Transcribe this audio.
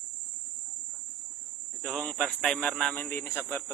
Ito hong first timer namin din sa Puerto.